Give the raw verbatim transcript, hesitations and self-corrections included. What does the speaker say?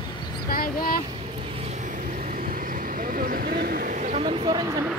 Astaga. Kalau udah dikirim rekaman suaranya sambil.